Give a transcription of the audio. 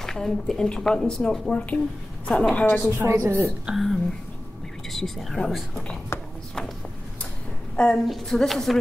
The enter button's not working. Is that not how I go forward? Maybe just use the arrows. Okay, yeah, that's right. So this is the